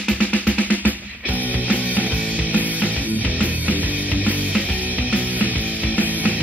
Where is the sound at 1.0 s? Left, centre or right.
Right.